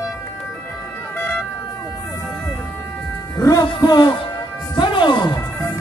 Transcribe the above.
Rocco Spanò.